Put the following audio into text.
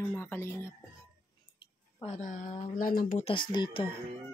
Mga kalingap. Para wala nang butas dito.